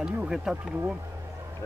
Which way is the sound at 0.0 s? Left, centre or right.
Centre.